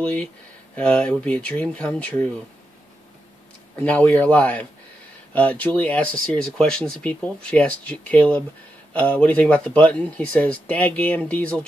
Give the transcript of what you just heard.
It would be a dream come true. Now we are live. Julie asked a series of questions to people. She asked Caleb, what do you think about the button? He says, daggam diesel